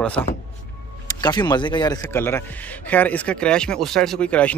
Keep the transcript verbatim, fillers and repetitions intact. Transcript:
थोड़ा सा काफ़ी मज़े का यार इसका कलर है। खैर इसका क्रैश में उस साइड से कोई क्रैश।